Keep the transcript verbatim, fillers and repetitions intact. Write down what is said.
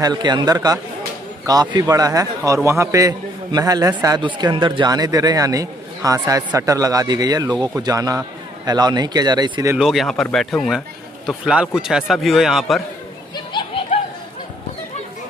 महल के अंदर का काफ़ी बड़ा है और वहाँ पे महल है, शायद उसके अंदर जाने दे रहे हैं या नहीं। हाँ, शायद शटर लगा दी गई है, लोगों को जाना अलाउ नहीं किया जा रहा है, इसीलिए लोग यहाँ पर बैठे हुए हैं। तो फिलहाल कुछ ऐसा भी है यहाँ पर।